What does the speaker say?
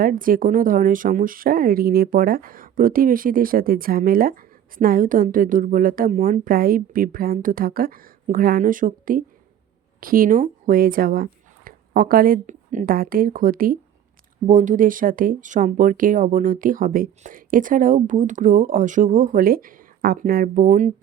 যে কোনো ধরনের সমস্যা, ঋণে পড়া, প্রতিবেশীদের সাথে ঝামেলা, স্নায়ুতন্ত্রের দুর্বলতা, মন প্রায়ই বিভ্রান্ত থাকা, ঘ্রাণশক্তি ক্ষীণ হয়ে যাওয়া, অকালে দাঁতের ক্ষতি, বন্ধুদের সাথে সম্পর্কের অবনতি হবে। এছাড়াও বুধ গ্রহ অশুভ হলে আপনার বোন।